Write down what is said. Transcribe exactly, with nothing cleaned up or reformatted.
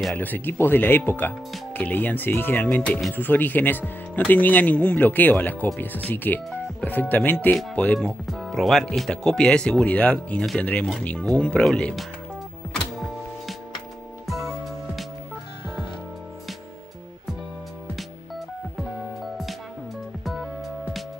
Los equipos de la época que leían C D generalmente en sus orígenes no tenían ningún bloqueo a las copias, así que perfectamente podemos probar esta copia de seguridad y no tendremos ningún problema.